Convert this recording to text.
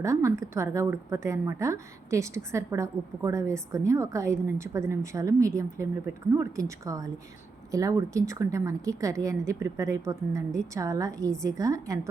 మనకి త్వరగా ఉడికిపోతాయి అన్నమాట. టేస్ట్కి సరిపడా ఉప్పు కూడా వేసుకుని ఒక 5 నుంచి 10 నిమిషాలు మీడియం ఫ్లేమ్లో పెట్టుకుని ఉడికించుకోవాలి. ఇలా ఉడికించుకుంటే మనకి కర్రీ అనేది ప్రిపేర్ అయిపోతుందండి. చాలా ఈజీగా ఎంతో.